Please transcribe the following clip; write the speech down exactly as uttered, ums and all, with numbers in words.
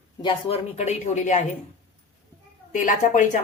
गॅसवर मी कढई ठेवलेली आहे. तेलाच्या पळीच्या.